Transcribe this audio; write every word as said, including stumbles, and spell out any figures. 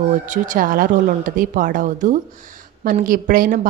చాలా రోజులు ఉంటుంది, పాడవదు. మనకి ఎప్పుడైనా.